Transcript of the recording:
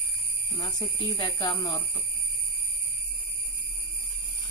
എന്നാ സെറ്റ് ചെയ്തേക്കാമെന്ന് ഓർത്തു.